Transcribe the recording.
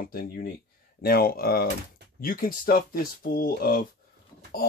Something unique. Now, you can stuff this full of all